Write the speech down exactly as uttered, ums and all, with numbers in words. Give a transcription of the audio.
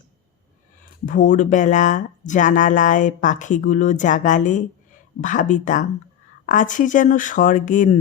ভোরবেলা জানালায় পাখিগুলো জাগালে ভাবিতাম আছি যেন স্বর্গের।